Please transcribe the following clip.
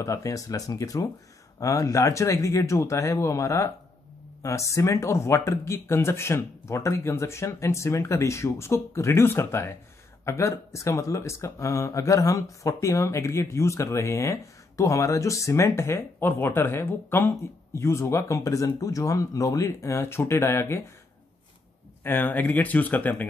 बताते हैं इस लेसन के through. Larger aggregate जो होता है वो हमारा सीमेंट और वाटर की consumption and cement का रेशियो उसको रिड्यूस करता है। अगर इसका मतलब अगर हम 40 mm एग्रीगेट यूज कर रहे हैं तो हमारा जो सीमेंट है और वाटर है वो कम यूज होगा कंपैरिजन टू जो हम नॉर्मली छोटे डाया के एग्रीगेट्स यूज करते हैं अपने।